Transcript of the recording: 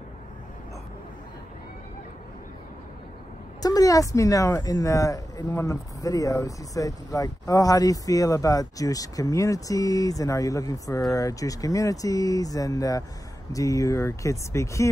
Somebody asked me now in one of the videos, he said like, oh, how do you feel about Jewish communities, and are you looking for Jewish communities, and do your kids speak